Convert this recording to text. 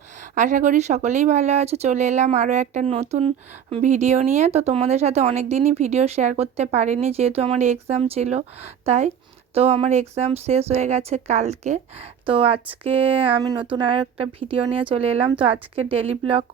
আশা করি সকলেই ভালো আছো। চলে এলাম আরও একটা নতুন ভিডিও নিয়ে। তো তোমাদের সাথে অনেক দিনই ভিডিও শেয়ার করতে পারিনি, যেহেতু আমার এক্সাম ছিল তাই। তো আমার এক্সাম শেষ হয়ে গেছে কালকে। তো আজকে আমি নতুন আর একটা ভিডিও নিয়ে চলে এলাম। তো আজকে ডেলি ব্লগ।